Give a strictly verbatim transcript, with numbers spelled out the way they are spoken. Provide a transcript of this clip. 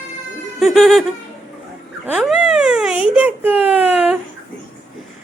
আমা, এই দেখো।